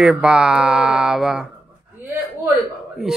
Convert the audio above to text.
বাবা। ওরে বাবা।